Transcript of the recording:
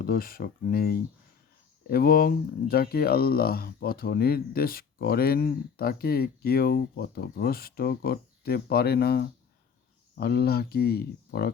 প্রদর্শক নেই এবং যাকে আল্লাহ পথনির্দেশ করেন তাকে কেউ পথভ্রষ্ট করতে পারে না। আল্লাহ কি?